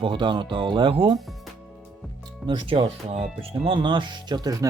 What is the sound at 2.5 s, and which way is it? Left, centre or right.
Speech, centre.